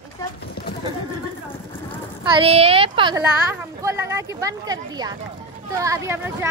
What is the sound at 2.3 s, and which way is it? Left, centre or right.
A woman's voice, right.